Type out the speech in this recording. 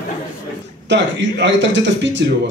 Так, а это где-то в Питере у вас?